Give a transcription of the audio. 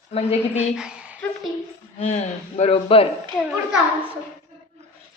म्हणजे किती? 50. बरोबर. पुढचा आन्सर.